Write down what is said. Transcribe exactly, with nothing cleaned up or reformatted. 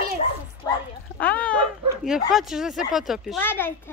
A, jel hoćeš da se potopiš? Gledajte.